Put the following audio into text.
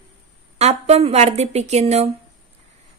അപ്പം വർദ്ധിപ്പിക്കുന്നു.